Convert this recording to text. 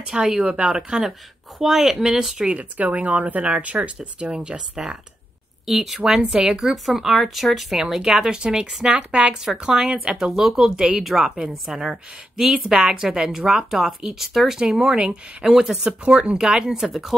Tell you about a kind of quiet ministry that's going on within our church that's doing just that. Each Wednesday, a group from our church family gathers to make snack bags for clients at the local day drop-in center. These bags are then dropped off each Thursday morning, and with the support and guidance of the